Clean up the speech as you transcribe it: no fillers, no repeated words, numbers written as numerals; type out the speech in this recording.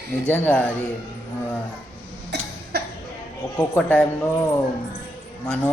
నిజంగా అది ఒక్కొక్క టైంలో.